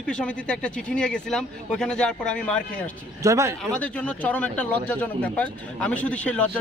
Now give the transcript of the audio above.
শিল্পী সমিতিতে একটা চিঠি নিয়ে গেছিলাম, ওখানে যাওয়ার পর আমি মার খেয়ে আসছি। জয় ভাই, আমাদের জন্য চরম একটা লজ্জাজনক ব্যাপার। আমি শুধু সেই লজ্জা।